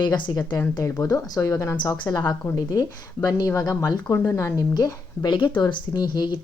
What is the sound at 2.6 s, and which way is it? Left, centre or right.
Speech, left.